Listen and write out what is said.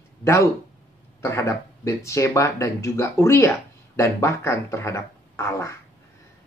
Daud terhadap Bathsheba dan juga Uria, dan bahkan terhadap Allah.